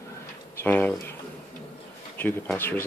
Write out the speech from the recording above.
So I have two capacitors.